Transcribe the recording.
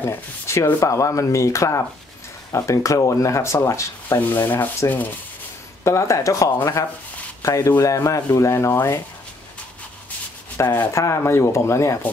เนี่ยเชื่อหรือเปล่าว่ามันมีคราบ เป็นโคลนนะครับ sludge เต็มเลยนะครับ ซึ่ง ก็แล้วแต่เจ้าของนะครับ ใครดูแลมากดูแลน้อย แต่ถ้ามาอยู่กับผมแล้วเนี่ยผม